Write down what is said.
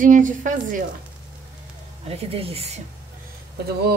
De fazer, ó. Olha que delícia. Depois eu vou.